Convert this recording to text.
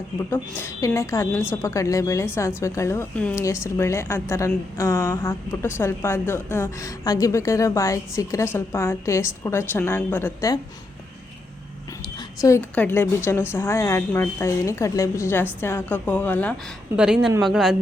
ಹಾಕ್ಬಿಟ್ಟು ಎಣ್ಣೆ ಕಾದ್ಮೇಲೆ ಸ್ವಲ್ಪ ಕಡಲೆಬೇಳೆ, ಸಾಸಿವೆ ಕಾಳು, ಹೆಸ್ರುಬೇಳೆ ಆ ಥರ ಹಾಕ್ಬಿಟ್ಟು ಸ್ವಲ್ಪ ಅದು ಅಗಿಬೇಕಾದ್ರೆ ಬಾಯಿಗೆ ಸಿಕ್ಕರೆ ಸ್ವಲ್ಪ ಟೇಸ್ಟ್ ಕೂಡ ಚೆನ್ನಾಗಿ ಬರುತ್ತೆ. ಸೊ ಈಗ ಕಡಲೆ ಬೀಜನೂ ಸಹ ಆ್ಯಡ್ ಮಾಡ್ತಾಯಿದ್ದೀನಿ. ಕಡಲೆ ಬೀಜ ಜಾಸ್ತಿ ಹಾಕೋಕ್ಕೆ ಹೋಗಲ್ಲ, ಬರೀ ನನ್ನ ಮಗಳು.